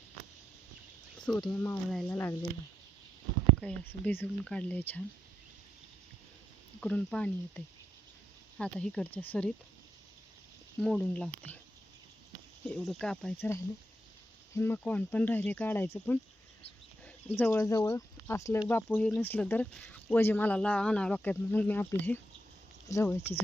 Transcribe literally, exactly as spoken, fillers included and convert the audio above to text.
सूर्य मावळायला लागलेला आहे. काही असं भिजवून काढले छान. इकडून पाणी येते. आता इकडच्या सरीत मोडून लावते. एवढं कापायचं राहिलं. हे मकवान पण राहिले काढायचं, पण जवळजवळ असलं बापू हे नसलं तर वजे मला ला आणावं लागतात, म्हणून मी आपले हे जवळची.